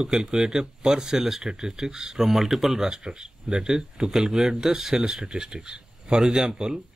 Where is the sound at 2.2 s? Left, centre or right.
Centre.